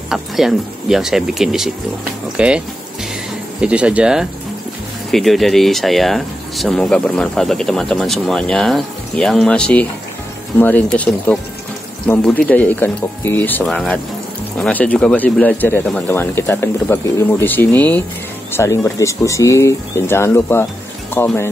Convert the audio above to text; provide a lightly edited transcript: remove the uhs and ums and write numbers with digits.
Apa yang saya bikin di situ. Oke, itu saja video dari saya. Semoga bermanfaat bagi teman-teman semuanya yang masih merintis untuk membudidaya ikan koki. Semangat. Karena saya juga masih belajar ya teman-teman. Kita akan berbagi ilmu di sini, saling berdiskusi, dan jangan lupa komen.